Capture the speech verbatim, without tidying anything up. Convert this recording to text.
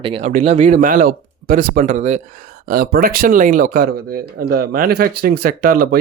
அப்படின்னா வீடு மேலே பெருசு பண்ணுறது, ப்ரொடக்ஷன் லைனில் உட்காருவது, அந்த மேனுஃபேக்சரிங் செக்டாரில் போய்.